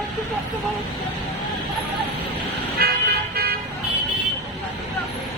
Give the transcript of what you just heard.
(no speech)